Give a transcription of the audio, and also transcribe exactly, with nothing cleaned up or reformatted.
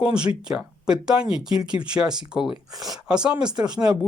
Життя. Питання тільки в часі коли. А саме страшне.